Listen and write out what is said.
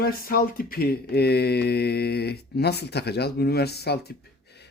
Universal tipi nasıl takacağız? Bu universal tip.